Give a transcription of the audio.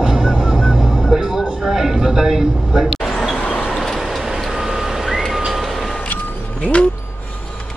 But he's a little strange, but they.